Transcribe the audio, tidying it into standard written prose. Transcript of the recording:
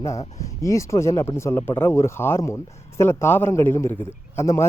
Oestrogen அப்படின்னு சொல்லப்படுற ஒரு ஹார்மோன் சில தாவரங்களிலும் இருக்குது. அந்த மாதிரி.